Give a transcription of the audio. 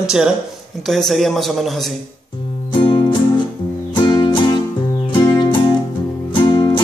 Ranchera, entonces sería más o menos así.